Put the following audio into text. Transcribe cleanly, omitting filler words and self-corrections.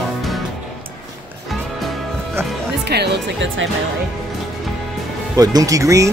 This kind of looks like the type I like. What, Dunki Green?